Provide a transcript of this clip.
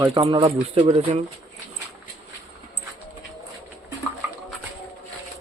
হয়তো আপনারা বুঝতে পেরেছেন।